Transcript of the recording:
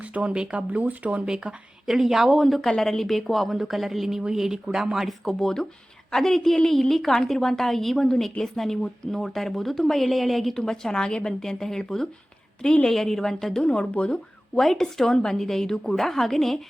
Stone ಬೇಕಾ, blue stone ಬೇಕಾ, ಇದರಲ್ಲಿ ಯಾವ ಒಂದು ಕಲರಲ್ಲಿ ಬೇಕು ಆ ಒಂದು ಕಲರಲ್ಲಿ ನೀವು ಹೇಳಿ ಕೂಡ ಮಾಡಿಸ್ಕೋಬೋದು. ಅದೇ ರೀತಿಯಲ್ಲಿ ಇಲ್ಲಿ ಕಾಣ್ತಿರುವಂತಹ ಈ ಒಂದು ನೆಕ್ಲೆಸ್ನ ನೀವು ನೋಡ್ತಾ ಇರ್ಬೋದು. ತುಂಬ ಎಳೆ ಎಳೆಯಾಗಿ ತುಂಬ ಚೆನ್ನಾಗೇ ಬಂದಿದೆ ಅಂತ ಹೇಳ್ಬೋದು. 3 ಲೇಯರ್ ಇರುವಂಥದ್ದು ನೋಡ್ಬೋದು. ವೈಟ್ ಸ್ಟೋನ್ ಬಂದಿದೆ ಇದು ಕೂಡ. ಹಾಗೆಯೇ.